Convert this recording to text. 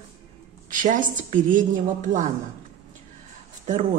Часть переднего плана. Второе.